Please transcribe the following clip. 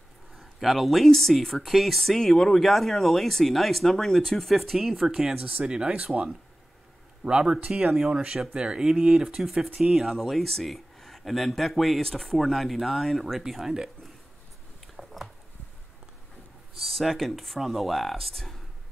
Got a Lacey for KC. What do we got here on the Lacey? Nice. Numbering the 215 for Kansas City. Nice one. Robert T on the ownership there. 88 of 215 on the Lacey. And then Beckway is to 499 right behind it. Second from the last.